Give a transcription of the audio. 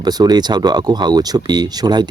ပုဆိုးလေးခြောက်တော့အကိုဟာကိုချွတ်ပြီးလျှော်လိုက်။